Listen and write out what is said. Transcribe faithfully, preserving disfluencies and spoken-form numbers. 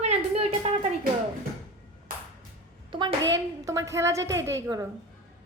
না, তুমি ওইটা তাড়াতাড়ি করো। তোমার গেম, তোমার খেলা যেটা, এটাই করো।